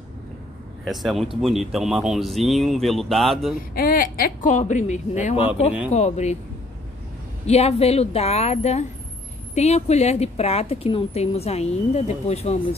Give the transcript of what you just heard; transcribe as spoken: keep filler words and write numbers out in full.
Essa é muito bonita, é um marronzinho, veludada. É, é cobre mesmo, né? Uma É cobre, cor né? cobre. E aveludada. Tem a colher de prata que não temos ainda, depois vamos.